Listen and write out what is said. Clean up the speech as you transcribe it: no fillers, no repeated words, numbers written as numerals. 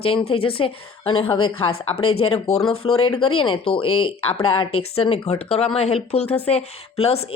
Change થઈ જશે. અને હવે ખાસ આપણે જ્યારે કોર્નફ્લોર એડ કરીએ ને, તો એ આપણા આ ટેક્સચરને ઘટ કરવામાં હેલ્પફુલ થશે, પ્લસ.